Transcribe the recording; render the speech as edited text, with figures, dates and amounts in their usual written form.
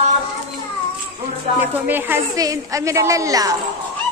देखो मेरे हस्बैंड और मेरा लल्ला।